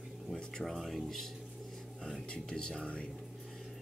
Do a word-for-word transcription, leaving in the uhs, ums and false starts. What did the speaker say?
With drawings uh, to design.